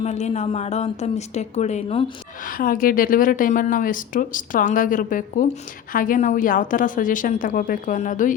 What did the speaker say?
ಅಲ್ಲಿ ನಾವು ಮಾಡೋ ಅಂಥ ಮಿಸ್ಟೇಕ್ಗಳೇನು, ಹಾಗೆ ಡೆಲಿವರಿ ಟೈಮಲ್ಲಿ ನಾವು ಎಷ್ಟು ಸ್ಟ್ರಾಂಗಾಗಿರಬೇಕು, ಹಾಗೆ ನಾವು ಯಾವ ಥರ ಸಜೆಷನ್ ತಗೋಬೇಕು ಅನ್ನೋದು.